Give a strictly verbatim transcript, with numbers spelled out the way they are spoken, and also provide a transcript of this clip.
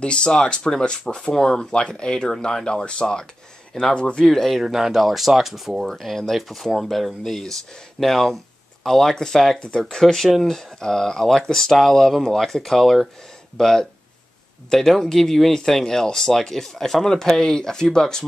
These socks pretty much perform like an eight or a nine dollar sock. And I've reviewed eight or nine dollar socks before, and they've performed better than these. Now, I like the fact that they're cushioned. Uh, I like the style of them. I like the color, but they don't give you anything else. Like, if, if I'm gonna pay a few bucks